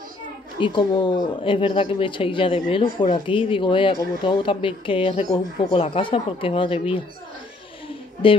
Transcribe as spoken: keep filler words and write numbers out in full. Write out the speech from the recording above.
Y como es verdad que me echáis ya de menos por aquí, digo, ea, como tengo también que recoger un poco la casa, porque madre mía. De